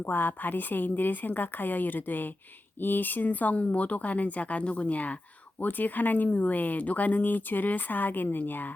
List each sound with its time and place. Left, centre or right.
0.0 s a woman's voice: left